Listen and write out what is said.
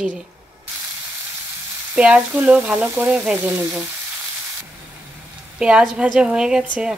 জিরে। পেঁয়াজগুলো ভালো করে ভেজে নেব। পেঁয়াজ ভাজা হয়ে গেছে।